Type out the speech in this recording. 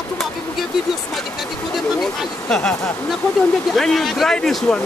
Tubaab bi mu ngi vidéo suma jëkkër di ko dem ami xaalis na ko jox njëgi. When you dry this one,